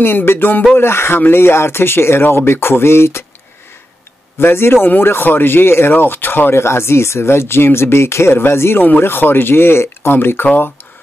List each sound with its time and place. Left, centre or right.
0.0 s speech: left
4.4 s speech: left